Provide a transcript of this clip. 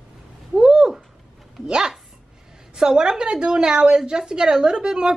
Woo! Yes. So what I'm gonna do now is just to get a little bit more